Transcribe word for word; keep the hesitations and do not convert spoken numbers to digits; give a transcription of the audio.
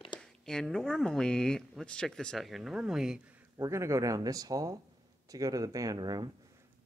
And normally, let's check this out here. Normally, we're gonna go down this hall to go to the band room.